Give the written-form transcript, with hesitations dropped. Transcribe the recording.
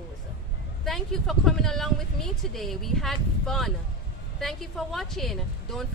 Thank you for coming along with me today. We had fun. Thank you for watching. Don't